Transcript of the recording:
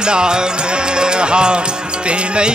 में, हाँ तीन।